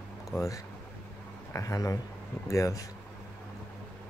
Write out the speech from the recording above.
Cause aha no girls.